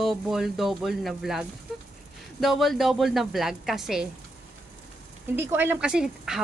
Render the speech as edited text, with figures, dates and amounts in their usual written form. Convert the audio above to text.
Double-double na vlog. Double-double na vlog kasi hindi ko alam kasi.